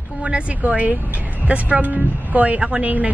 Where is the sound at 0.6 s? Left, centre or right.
Right.